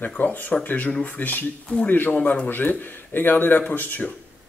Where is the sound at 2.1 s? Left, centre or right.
Left.